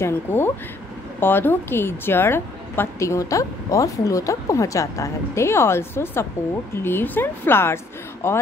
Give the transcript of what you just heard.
को पौधों की जड़, पत्तियों तक और फूलों तक पहुंचाता है। They also support leaves and flowers. और।